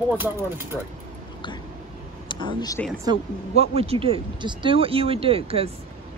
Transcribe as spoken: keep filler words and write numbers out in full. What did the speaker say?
Board's not running straight. Okay, I understand. So what would you do? Just do what you would do, because.